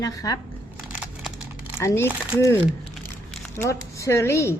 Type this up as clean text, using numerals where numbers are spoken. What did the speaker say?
นะครับ อันนี้คือ รสเชอร์รี่